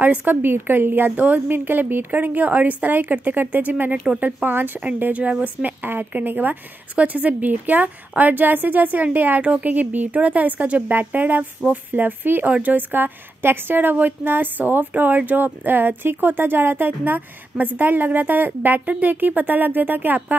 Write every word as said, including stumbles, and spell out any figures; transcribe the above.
और इसको बीट कर लिया। दो मिनट के लिए बीट करेंगे और इस तरह ही करते करते जी मैंने टोटल पाँच अंडे जो है वो उसमें ऐड करने के बाद इसको अच्छे से बीट किया। और जैसे जैसे अंडे ऐड होके ये बीट हो रहा था, इसका जो बैटर है वो फ्लफ़ी और जो इसका टेक्सचर है वो इतना सॉफ्ट और जो थिक होता जा रहा था, इतना मज़ेदार लग रहा था। बैटर देख के ही पता लग जाता कि आपका।